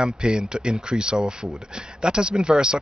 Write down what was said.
Campaign to increase our food. That has been very